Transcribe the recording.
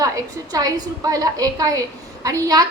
140 रुपयाला एक आहे. आणि या.